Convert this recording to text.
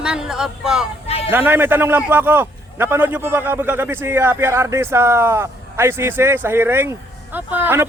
Man loob po. Nanay, may tanong lang po ako. Napanood niyo po ba kagabi si PRRD sa ICC, sa hearing? Opo. Ano